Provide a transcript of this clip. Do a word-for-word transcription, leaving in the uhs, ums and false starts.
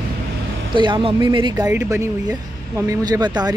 तो यहाँ मम्मी मेरी गाइड बनी हुई है, मम्मी मुझे बता रही।